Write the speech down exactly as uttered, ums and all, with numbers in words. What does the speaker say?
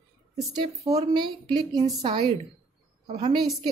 Step four में click inside. अब हमें इसके।